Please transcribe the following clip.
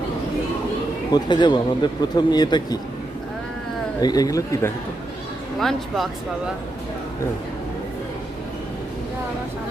কোথায় যাবো? আমাদের প্রথম ইয়েটা কি? এগুলো কি দেখো তো? লাঞ্চ বক্স বাবা। হ্যাঁ।